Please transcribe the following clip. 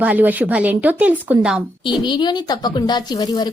శుభాలు అశుభాలేంటో తెలుసుకుందాం. ఈ వీడియోని తప్పకుండా చివరి వరకు.